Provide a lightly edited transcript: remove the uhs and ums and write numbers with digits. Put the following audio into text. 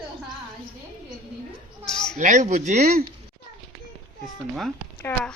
Live బుజ్జి ఇస్తున్నావా?